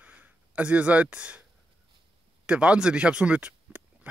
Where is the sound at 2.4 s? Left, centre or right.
Centre.